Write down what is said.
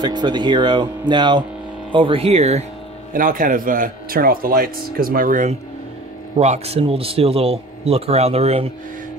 Perfect for the Hero. Now, over here, and I'll kind of turn off the lights because my room rocks, and we'll just do a little look around the room.